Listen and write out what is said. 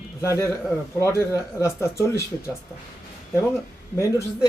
ফ্ল্যাটের প্লটের রাস্তা 40 ফিট রাস্তা এবং মেইন রোড সাথে।